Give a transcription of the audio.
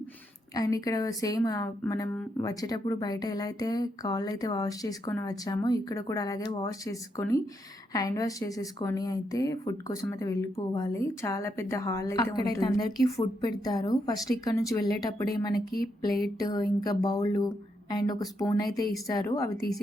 And ఇక్కడ same మనం వచ్చేటప్పుడు బయట ఎలా అయితే కాళ్ళు అయితే వాష్ చేసుకొని వచ్చామో ఇక్కడ కూడా అలాగే వాష్ చేసుకొని హ్యాండ్ వాష్ చేసేసుకొని అయితే ఫుడ్ కోసం అయితే వెళ్ళిపోవాలి. చాలా పెద్ద హాల్ అయితే అక్కడైతే అందరికీ ఫుడ్ పెడతారు. ఫస్ట్ ఇక్కడ నుంచి వెళ్ళేటప్పుడే మనకి ప్లేట్ ఇంకా బౌల్ అండ్ ఒక స్పూన్ అయితే ఇస్తారు. అవి తీసి.